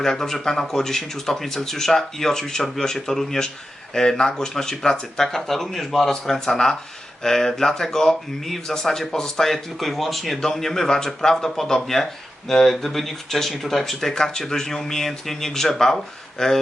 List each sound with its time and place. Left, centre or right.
0.0 s speech: centre